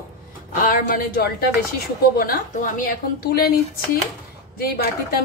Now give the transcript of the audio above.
আর মানে জলটা বেশি শুকোবো না। তো আমি এখন তুলে নিচ্ছি, যেই বাটিতে।